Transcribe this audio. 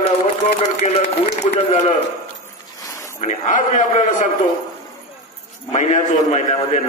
Work order केलं, भूमिपूजन झालं. आणि आज मी आपल्याला सांगतो, महिन्या 2 महिन्यामध्ये.